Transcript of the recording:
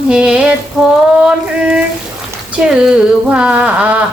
เหตุผล ชื่อว่า